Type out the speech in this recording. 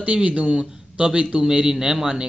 भी दूं तो भी तू मेरी न मानेगा।